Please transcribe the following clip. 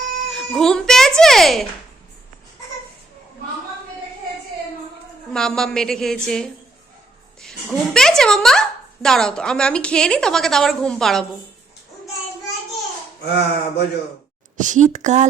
ঘুম পেয়েছে? মাম্মা মেটে খেয়েছে, ঘুম পেয়েছে মাম্মা? দাঁড়াও তো, আমি খেয়ে নিই, তোমাকে তো আবার ঘুম পাড়াবো। হ্যাঁ, বোঝো। শীতকাল।